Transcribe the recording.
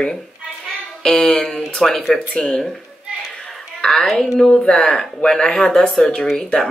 In 2015, I knew that when I had that surgery that